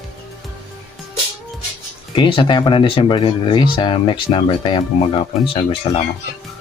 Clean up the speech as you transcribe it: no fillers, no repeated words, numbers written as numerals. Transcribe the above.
Okay, sa tayo po ng December 23, sa next number tayo po maghapon sa gusto lamang po.